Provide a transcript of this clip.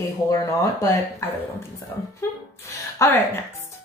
a-hole or not, but I really don't think so. All right, next.